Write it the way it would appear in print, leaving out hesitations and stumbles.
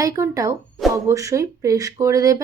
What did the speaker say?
আইকনটাও অবশ্যই প্রেস করে দেবেন।